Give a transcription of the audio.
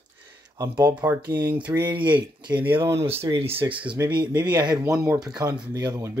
I'm ballparking 388. Okay, and the other one was 386 because maybe I had one more pecan from the other one.